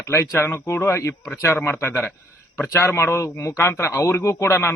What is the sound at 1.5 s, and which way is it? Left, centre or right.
Speech, left.